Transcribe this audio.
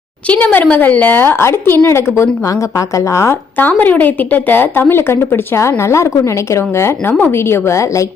சின்ன மருமகள்ல அடுத்து என்ன நடக்க போகுதுன்னு வாங்க பார்க்கலாம். தாமரையுடைய திட்டத்தை தமிழை கண்டுபிடிச்சா நல்லா இருக்கும்னு நினைக்கிறவங்க நம்ம வீடியோவை லைக்